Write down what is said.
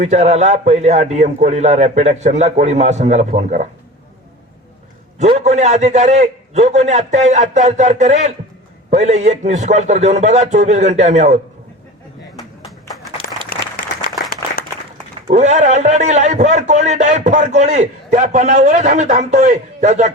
विचाराला पहिले हा डीएम कोळीला, रॅपिड ॲक्शनला, कोळी महासंघाला फोन करा. जो कोणी अधिकारी, जो कोणी अत्याचार करेल, पहिले एक मिस कॉल तर देऊन बघा. 24 घंटे आम्ही आहोत. We are already life for Koli, die for Koli. त्या पणावरच आम्ही थांबतोय. त्याचा.